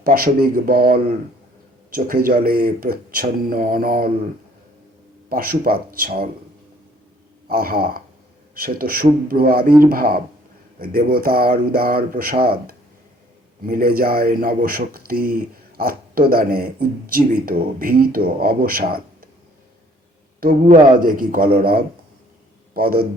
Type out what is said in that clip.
পাশবিক বল, চোখে জলে প্রচ্ছন্ন অনল পাশুপাচ্ছল। আহা, সে তো শুভ্র আবির্ভাব, দেবতার উদার প্রসাদ। মিলে যায় নবশক্তি আত্মদানে উজ্জীবিত ভীত অবসাদ। তবু আজ কি কলরব। পদ।